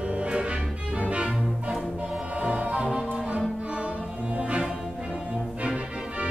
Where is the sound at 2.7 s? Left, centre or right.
Right.